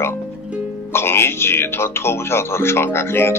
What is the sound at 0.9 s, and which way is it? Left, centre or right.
Speech, left.